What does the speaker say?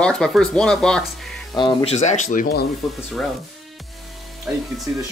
Box, my first 1UP box, which is actually, hold on, let me flip this around. You can see this.